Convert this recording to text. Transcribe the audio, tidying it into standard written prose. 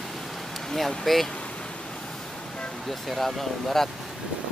Ini LP juga cerrado Barat.